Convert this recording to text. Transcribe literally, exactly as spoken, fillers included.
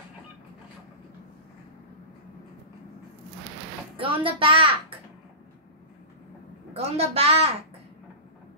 Go in the back. Go in the back.